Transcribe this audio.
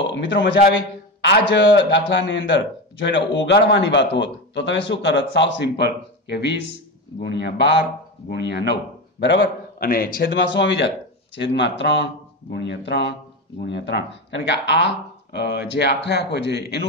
મિત્રો, મજા આવી. આ જ દાખલાની અંદર જો એને ઓગાળવાની વાત હોત તો તમે શું કરત? સાવ સિમ્પલ કે 20 ગુણ્યા 12 ગુણ્યા 9, બરાબર? અને છેદમાં શું આવી જાત? છેદમાં 3 ગુણ્યા 3 ગુણ્યા 3, કારણ કે આ જે આખે આખો જે એનું.